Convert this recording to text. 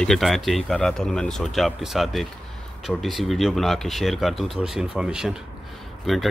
के tyre change कर रहा था तो मैंने सोचा आपके साथ एक छोटी सी वीडियो बना के शेयर कर दूँ, थोड़ी सी इन्फॉर्मेशन। विंटर।